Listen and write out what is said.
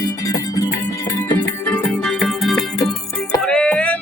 ওরে।